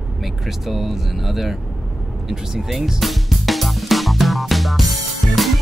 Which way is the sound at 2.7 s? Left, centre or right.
Centre.